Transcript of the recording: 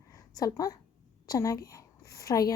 ಸ್ವಲ್ಪ ಚೆನ್ನಾಗಿ ಫ್ರೈ.